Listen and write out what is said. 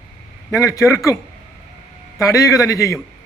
ഞങ്ങൾ ചെറുക്കും, തടയുക തന്നെ ചെയ്യും.